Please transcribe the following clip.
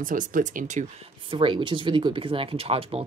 So it splits into 3, which is really good because then I can charge more.